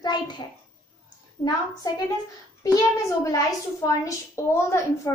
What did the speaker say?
Right है। Now second is PM is obliged to furnish all the